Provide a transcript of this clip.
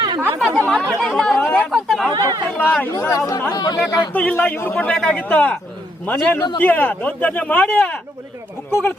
ಆತ್ಮಹತ್ಯೆ ಮಾಡ್ಕೊಂಡೇ ಇಲ್ಲ, ಅವ್ರು ಬೇಕು ಅಂತ ನಾವು ಕೊಟ್ಟಿಲ್ಲ, ಇಲ್ಲ ಅವ್ರು ನಾನು ಕೊಡ್ಬೇಕಾಗಿತ್ತು, ಇಲ್ಲ ಇವ್ರು ಕೊಡ್ಬೇಕಾಗಿತ್ತು. ಮನೆ ನುಗ್ಗಿ ದೌರ್ಜನ್ಯ ಮಾಡಿ ಬುಕ್ಕುಗಳು.